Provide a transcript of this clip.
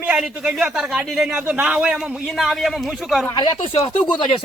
આલી તું કે લ્યો તાર ગાડી લઈને આવજો. ના હોય એમાં ઈ ના આવે એમાં હું શું કરું? અરે, તું સસ્તું ગોતો છે.